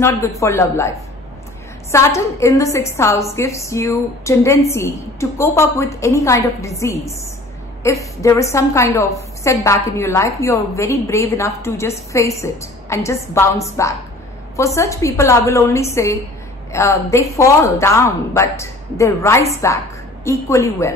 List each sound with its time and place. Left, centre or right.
0.0 s a woman's voice: centre